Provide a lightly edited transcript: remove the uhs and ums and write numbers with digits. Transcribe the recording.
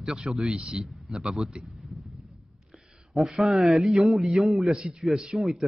Sur deux ici n'a pas voté. Enfin, Lyon où la situation est